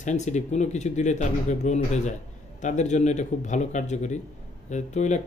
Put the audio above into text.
Sensitive, কোনো কিছু দিলে তার মুখে ব্রণ উঠে যায়, তাদের জন্য এটা খুব ভালো কার্যকরী। তৈলাক্ত।